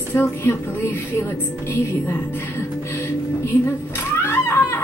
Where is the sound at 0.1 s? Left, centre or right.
Left.